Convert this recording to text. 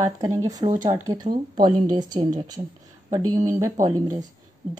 बात करेंगे flow chart के through polymerase chain reaction. What do you mean by polymerase?